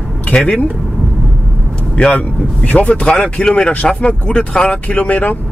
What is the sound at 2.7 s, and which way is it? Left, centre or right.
Speech, left.